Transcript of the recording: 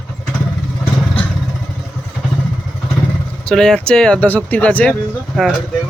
চলে যাচ্ছে আদ্যাশক্তির কাছে। হ্যাঁ।